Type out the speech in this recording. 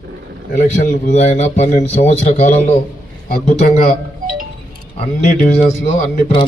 ఎలక్షన్లు వృధా అయినా 12 సంవత్సర కాలంలో అద్భుతంగా అన్ని డివిజన్స్లో అన్ని ప్రాంతాలు.